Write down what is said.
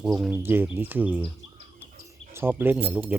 ลงเยมนี่คือ ชอบเล่นเหรอลูกเดี๋ยว